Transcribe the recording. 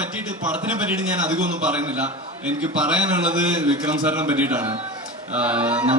പടത്തിനെ പറ്റിയിട്ട് ഞാൻ അധികമൊന്നും പറയുന്നില്ല. എനിക്ക് പറയാനുള്ളത് വിക്രം സാറിനെ പറ്റിയിട്ടാണ്.